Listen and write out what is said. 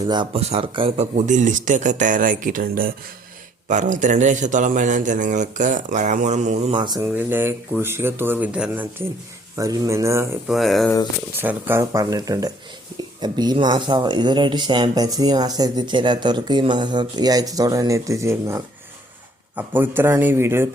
അപ്പോൾ സർക്കാർ ഇപ്പോൾ പുതിയ ലിസ്റ്റൊക്കെ തയ്യാറാക്കിയിട്ടുണ്ട്. 62 ലക്ഷത്തോളം വരുന്ന ജനങ്ങൾക്ക് വരാൻ പോണ 3 മാസങ്ങളിലെ കുടിശ്ശിക തുക വിതരണത്തിൽ വരുമെന്ന് ഇപ്പോൾ സർക്കാർ പറഞ്ഞിട്ടുണ്ട്. അപ്പോൾ ഈ മാസം ഇതുവരെയായിട്ട് ക്ഷേമ പെൻഷൻ ഈ മാസം എത്തിച്ചേരാത്തവർക്ക് ഈ മാസം ഈ ആഴ്ചത്തോടെ തന്നെ എത്തിച്ചേരുന്നതാണ്. അപ്പോൾ ഇത്രയാണ് ഈ വീഡിയോയിൽ.